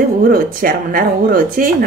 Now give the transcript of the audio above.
ஊற வச்சு அரை மணி நேரம் ஊற வச்சு.